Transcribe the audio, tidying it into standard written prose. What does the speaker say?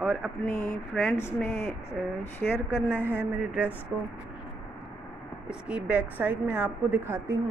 और अपनी फ्रेंड्स में शेयर करना है मेरे ड्रेस को। इसकी बैक साइड मैं आपको दिखाती हूँ।